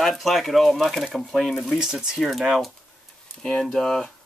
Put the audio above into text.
Bad plaque at all. I'm not going to complain. At least it's here now. And